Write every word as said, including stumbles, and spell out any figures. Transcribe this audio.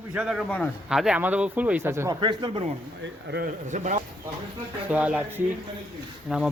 પૈસા કમાવાના છે. હા, તે આમાં તો ફૂલ પૈસા છે. પ્રોફેશનલ બનવાનું. એ ર- રસોઈ બનાવ. તો આ લાપસી અને આમાં.